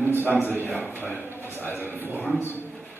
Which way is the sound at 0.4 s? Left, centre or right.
Left.